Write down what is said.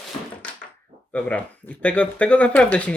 Dobra, i tego naprawdę się nie